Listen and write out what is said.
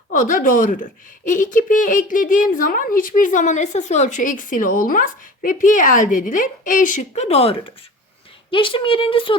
O da doğrudur. 2 pi eklediğim zaman hiçbir zaman esas ölçü eksili olmaz ve pi elde edilir. E şıkkı doğrudur. Geçtim 7. soru.